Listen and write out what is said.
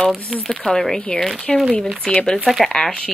This is the color right here. You can't really even see it, but it's like an ashy.